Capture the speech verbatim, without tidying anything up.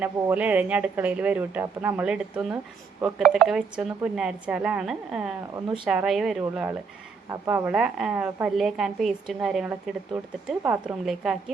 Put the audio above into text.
പോലെ ഇഴഞ്ഞ് അടുക്കളയിൽ വരും കേട്ടോ. അപ്പോൾ നമ്മളെടുത്തൊന്ന് ഒക്കത്തൊക്കെ വെച്ചൊന്ന് പുന്നാരിച്ചാലാണ് ഒന്ന് ഉഷാറായി വരുള്ളൂ ആൾ. അപ്പോൾ അവളെ പല്ലേക്കാൻ പേസ്റ്റും കാര്യങ്ങളൊക്കെ എടുത്തു കൊടുത്തിട്ട് ബാത്റൂമിലേക്കാക്കി.